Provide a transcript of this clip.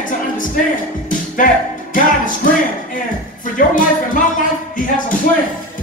To understand that God is grand, and for your life and my life, he has a plan.